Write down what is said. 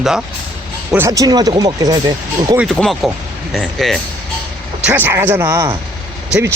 우리 삼촌님한테 고맙게 살아야 돼. 우리 공익도 고맙고. 예, 예. 차가 잘 가잖아. 재밌지?